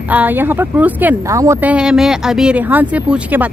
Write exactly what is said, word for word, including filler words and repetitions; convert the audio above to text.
यहाँ पर क्रूज़ के नाम होते हैं। मैं अभी रेहान से पूछ के।